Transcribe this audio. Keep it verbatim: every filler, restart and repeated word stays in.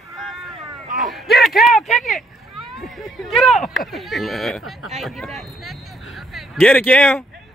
Get it, Cal, kick it. Get up. Get it, Cam.